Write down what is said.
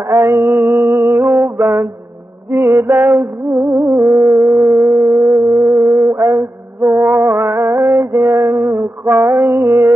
أن يبدله أزواجا خيرا.